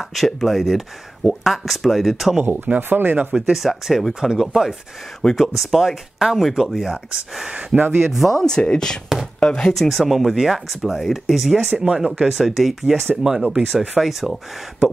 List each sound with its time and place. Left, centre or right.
0.0 s speech: centre
2.4 s speech: right
3.5 s speech: centre
5.2 s speech: centre
5.6 s speech: centre
7.8 s speech: right
8.1 s speech: centre
8.4 s speech: centre
9.8 s speech: centre